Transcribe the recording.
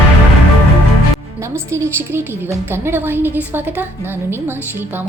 ನಮಸ್ತೆ ವೀಕ್ಷಕರೇ, TV1 Kannada ವಾಹಿನಿಗೆ ಸ್ವಾಗತ. ನಾನು ನಿಮ್ಮ ಶಿಲ್ಪಾ.